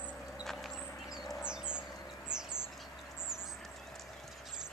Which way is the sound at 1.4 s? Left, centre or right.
Centre.